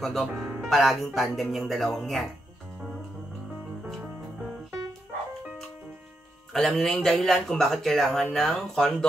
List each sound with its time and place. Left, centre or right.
0.0 s speech: centre
0.3 s speech: right
0.7 s speech: centre
6.5 s speech: centre